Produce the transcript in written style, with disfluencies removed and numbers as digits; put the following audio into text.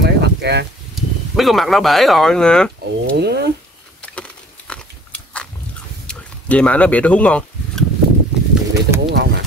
Lấy mặt ra. Mấy con mặt nó bể rồi nè. Ủa. Vậy mà nó bị tôi hú ngon. Bị tôi hú ngon mà.